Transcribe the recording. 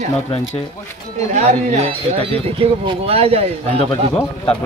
North রেঞ্জে আগে গিয়ে এটাকে হ্যান্ড ওভার দিব, তারপর।